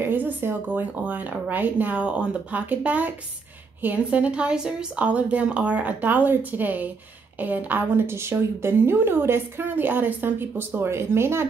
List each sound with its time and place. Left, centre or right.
0.0 s a woman's voice: right